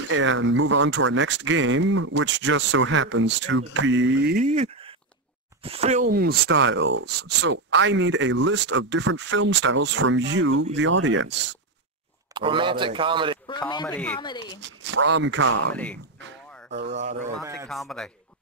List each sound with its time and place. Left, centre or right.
0.1 s speech: right
4.5 s speech: right
12.4 s speech: centre
13.5 s a man's voice: centre
13.8 s a man's voice: centre
14.2 s a man's voice: centre
14.6 s speech: right
15.7 s a man's voice: centre
16.7 s speech: right
17.4 s speech: centre
17.6 s a man's voice: centre